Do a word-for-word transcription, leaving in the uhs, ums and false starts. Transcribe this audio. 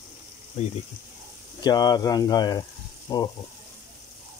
और ये देखिए क्या रंग आया है, ओहो।